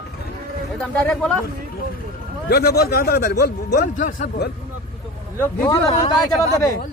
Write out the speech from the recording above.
एकदम डायरेक्ट बोला। जोर से बोल, कहाँ तक बोल बोल जोर से बोल। लोग का जवाब देबे?